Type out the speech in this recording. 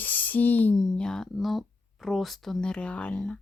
Сіння, ну просто нереальне.